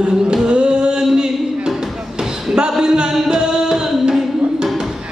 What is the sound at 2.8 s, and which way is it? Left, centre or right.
Music, centre.